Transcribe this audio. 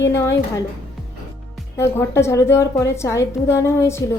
নেওয়াই ভালো। তাই ঘরটা ঝাড়ু দেওয়ার পরে চায়ের দুধ আনা হয়েছিল।